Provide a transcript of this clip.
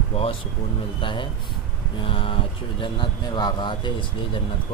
बहुत सुकून मिलता है। जन्नत में बाग़ात है, इसलिए जन्नत को।